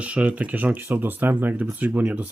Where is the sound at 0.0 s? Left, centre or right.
Right.